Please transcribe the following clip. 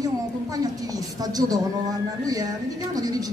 Mio compagno attivista Joe Donovan, lui è americano di origini